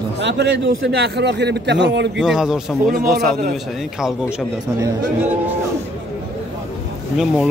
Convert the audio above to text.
Apre do'stim, yaqinroq kelib bitta qilib olib keting. 9000 сомонӣ бо савдо мешавад. Ин калговша будааст. Ина. Ина.